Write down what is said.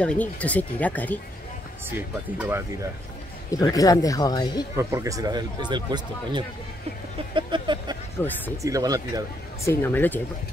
Venir, esto se tira, Cari. Sí, para ti lo van a tirar. ¿Y por qué lo han dejado ahí? Pues porque es del puesto, coño. Pues sí. Sí, lo van a tirar. Sí, no me lo llevo.